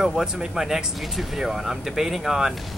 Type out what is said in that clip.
What to make my next YouTube video on. I'm debating on